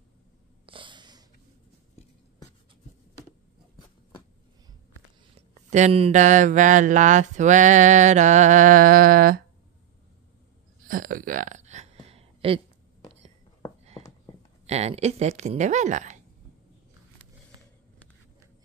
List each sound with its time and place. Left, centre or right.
0.7 s snort: centre
5.5 s speech: right
10.9 s a sound: right
14.7 s speech: right